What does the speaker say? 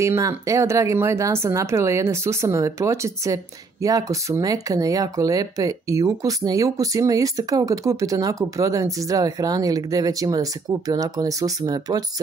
Svima. Evo, dragi moji, danas sam napravila jedne susamove pločice. Jako su mekane, jako lepe i ukusne. I ukus ima isto kao kad kupite onako u prodavnici zdrave hrane ili gde već ima da se kupi onako one susamove pločice.